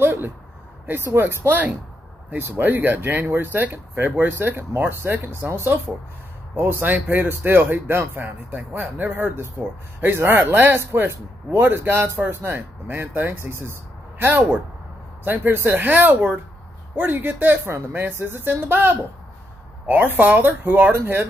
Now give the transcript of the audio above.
Absolutely. He said, well, explain. He said, well, you got January 2nd, February 2nd, March 2nd, and so on and so forth. Old St. Peter still, he dumbfounded. He think, wow, I've never heard this before. He said, all right, last question. What is God's first name? The man thinks. He says, Howard. St. Peter said, Howard? Where do you get that from? The man says, it's in the Bible. Our Father, who art in heaven,